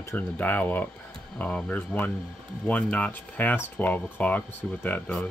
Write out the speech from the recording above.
Turn the dial up. There's one notch past 12 o'clock. We'll see what that does.